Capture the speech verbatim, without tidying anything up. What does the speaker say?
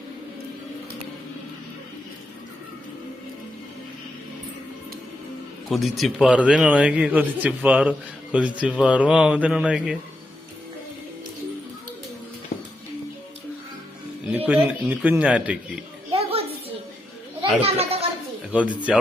കൊതിച്ചിപ്പാറ് തിന്നണോക്കി, കൊതിച്ചിപ്പാറ് കൊതിച്ചിപ്പാറ് mama തിന്നണോക്കി. ഇനി കുഞ്ഞ് ഇനി കുഞ്ഞാറ്റയ്ക്ക്. കൊതിച്ച്. കൊതിച്ച്.